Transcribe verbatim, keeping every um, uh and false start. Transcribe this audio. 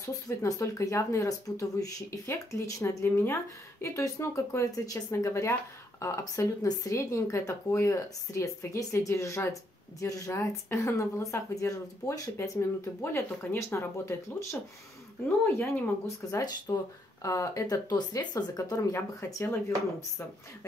Отсутствует настолько явный распутывающий эффект лично для меня. И то есть, ну, какое-то, честно говоря, абсолютно средненькое такое средство. Если держать, держать на волосах, выдерживать больше, пять минут и более, то, конечно, работает лучше. Но я не могу сказать, что э, это то средство, за которым я бы хотела вернуться.